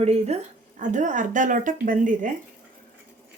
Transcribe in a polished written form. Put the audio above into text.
ನೋಡಿ, ಇದು ಅದು ಅರ್ಧ ಲೋಟಕ್ಕೆ ಬಂದಿದೆ.